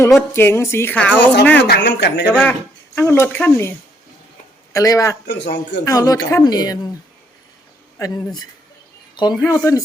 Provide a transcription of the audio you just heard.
รถเก๋งสีขาว โทรศัพท์ งาม ตั้งนำกันนะ แต่ว่า เอ้ารถคันนี้ก็เลยว่า เครื่องสองเครื่อง เอารถคันนี้อันของเฮาต้น